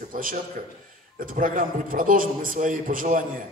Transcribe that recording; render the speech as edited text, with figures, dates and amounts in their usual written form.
Площадка. Эта программа будет продолжена. Мы свои пожелания.